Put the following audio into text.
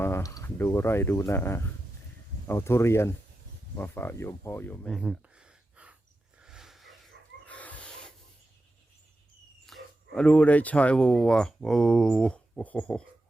มาดูไร่ดูนา เอาทุเรียน มาฝากโยมพ่อโยมแม่ มาดูได้ชายวัวโอ้โห